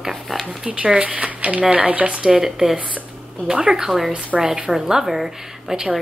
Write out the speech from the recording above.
Look out for that in the future. And then I just did this watercolor spread for Lover by Taylor.